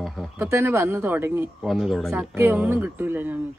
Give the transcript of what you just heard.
ഇപ്പൊ തന്നെ വന്ന് തുടങ്ങി. ചക്കയൊന്നും കിട്ടൂല ഞങ്ങൾക്ക്.